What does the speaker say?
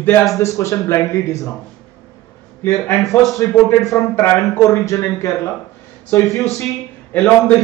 They ask this question blindly, it is wrong. Clear? And first reported from Travancore region in Kerala. So if you see along the